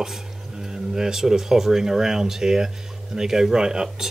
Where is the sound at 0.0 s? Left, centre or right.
Centre.